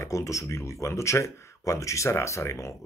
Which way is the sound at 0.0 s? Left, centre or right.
Left.